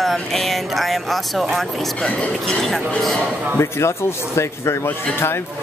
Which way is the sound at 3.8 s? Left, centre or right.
Left.